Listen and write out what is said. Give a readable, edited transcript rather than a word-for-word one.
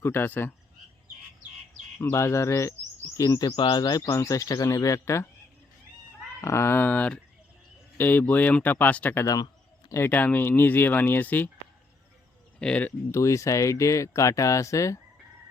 Biscuit আছে, বাজারে কিনতে পাওয়া যায়, 50 টাকা নেবে একটা। আর এই বয়েমটা 5 টাকা দাম। এটা আমি নিজে বানিয়েছি। এর দুই সাইডে কাটা আছে।